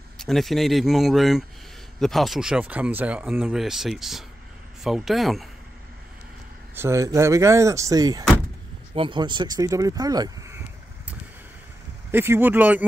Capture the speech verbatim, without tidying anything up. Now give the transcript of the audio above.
And if you need even more room, the parcel shelf comes out and the rear seats fold down. So there we go, that's the one point six V W Polo. If you would like